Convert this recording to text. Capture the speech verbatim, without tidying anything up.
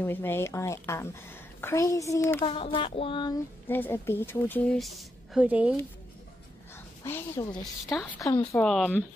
With me, I am crazy about that one. There's a Beetlejuice hoodie. Where did all this stuff come from?